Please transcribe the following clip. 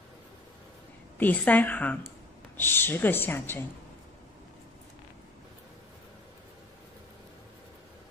第三行10个下针。